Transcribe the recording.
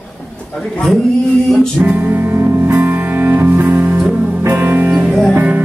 Hey Jude, don't make it bad.